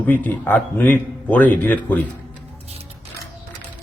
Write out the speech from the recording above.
ছবিটি 8 মিনিট পরেই ডিলিট করি।